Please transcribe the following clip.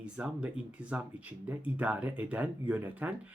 Nizam ve intizam içinde idare eden, yöneten.